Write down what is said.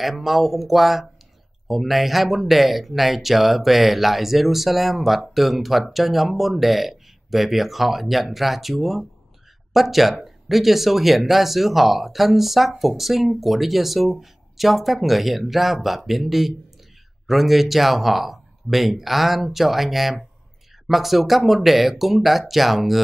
Emmau hôm qua. Hôm nay hai môn đệ này trở về lại Jerusalem và tường thuật cho nhóm môn đệ về việc họ nhận ra Chúa. Bất chợt, Đức Giêsu hiện ra giữa họ, thân xác phục sinh của Đức Giêsu cho phép người hiện ra và biến đi. Rồi người chào họ, bình an cho anh em. Mặc dù các môn đệ cũng đã chào người.